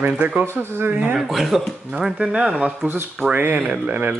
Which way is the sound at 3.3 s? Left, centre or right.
Right.